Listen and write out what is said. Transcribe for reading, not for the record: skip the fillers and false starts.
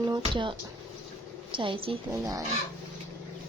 หนูเจาะ ใส่สิละลาย